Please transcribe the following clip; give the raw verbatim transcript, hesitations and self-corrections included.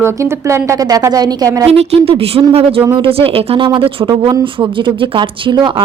কিন্তু প্লেনটাকে দেখা যায়নি ক্যামেরা। তিনি কিন্তু ভীষণভাবে জমে উঠেছে। এখানে আমাদের ছোট বোন সবজি টবজি কাটছিল।